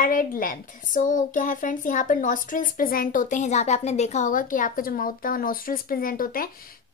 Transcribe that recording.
Length. सो क्या है friends, यहाँ पर नॉस्ट्रिल्स प्रेजेंट होते हैं, जहाँ पे आपने देखा होगा कि आपका जो माउथ था वो नॉस्ट्रिल्स प्रेजेंट होते हैं।